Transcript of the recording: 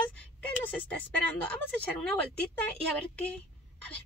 ¿Qué nos está esperando? Vamos a echar una vueltita y a ver qué.